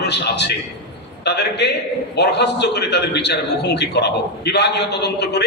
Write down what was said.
আছে, তাদেরকে বরখাস্ত করে তাদের বিচারের মুখোমুখি করা হোক, বিভাগীয় তদন্ত করে।